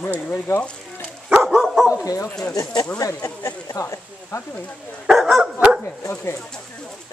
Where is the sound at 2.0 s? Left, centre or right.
Left.